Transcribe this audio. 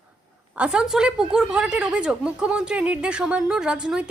আসানসোলে পুকুর ভরাটের অভিযোগ, মুখ্যমন্ত্রীর নির্দেশ অমান্য, রাজনৈতিক।